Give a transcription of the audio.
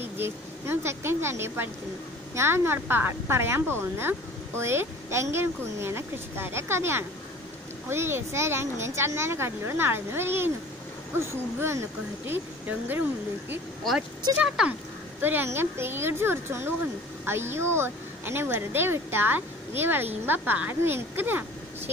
ഞാൻ സെക്കൻഡ് സ്റ്റാൻഡേർഡിൽ പഠിക്കുന്നു. ഞാൻ ഇന്നോട് പറയാൻ പോകുന്ന ഒരു രംഗൻ കുഞ്ഞ് എന്ന കൃഷിക്കാരെ കഥയാണ്. ഒരു ദിവസം രംഗൻ ചന്ദനക്കാട്ടിലൂടെ നടന്നു വരികയായിരുന്നു. അപ്പോൾ സുബ എന്നൊക്കെ കേട്ട് രംഗന് മുന്നിലേക്ക് ഒറ്റ ചാട്ടം. അപ്പോൾ രംഗൻ പേടിച്ച് കുറച്ചുകൊണ്ട് പറഞ്ഞു, അയ്യോ എന്നെ വെറുതെ വിട്ടാൽ ഇത് വിളയുമ്പോൾ പാതി നിനക്ക് തരാം. പക്ഷേ